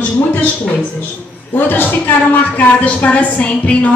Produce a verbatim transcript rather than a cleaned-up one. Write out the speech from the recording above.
Muitas coisas. Outras ficaram marcadas para sempre em nossa.